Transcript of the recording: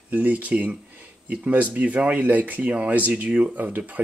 leaking. It must be very likely a residue of the